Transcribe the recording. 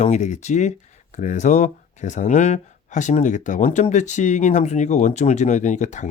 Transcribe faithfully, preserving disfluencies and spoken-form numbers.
영이 되겠지. 그래서 계산을 하시면 되겠다. 원점 대칭인 함수니까 원점을 지나야 되니까 당연히.